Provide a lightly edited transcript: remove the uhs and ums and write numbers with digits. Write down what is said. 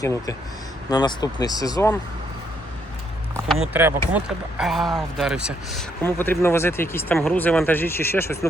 Кинути на наступний сезон. Кому треба, а, вдарився. Кому потрібно возити якісь там грузи, вантажі чи ще щось. Ну,